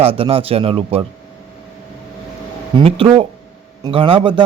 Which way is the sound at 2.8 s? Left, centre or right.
Right.